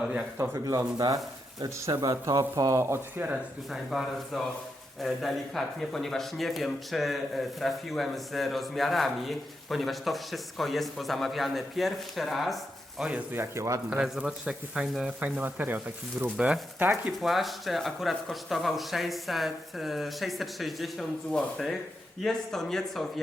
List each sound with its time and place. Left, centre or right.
0.0 s speech: centre
0.5 s speech: right
2.2 s speech: right
3.7 s speech: centre
13.3 s speech: right
14.0 s speech: centre
15.2 s speech: right
17.1 s speech: centre